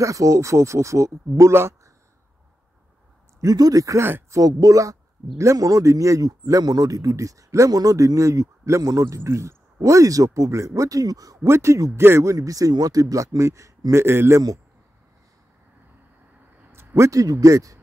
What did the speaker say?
Cry for Gbola. You just dey cry for Gbola. Lemon no dey near you. Lemon no dey do this. Lemon no dey near you. Lemon no dey do this. What is your problem? Wetin you get when you be say you want to blackmail Lemon? Wetin you get?